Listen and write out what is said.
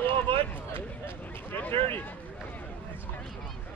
Wall, bud. Get dirty.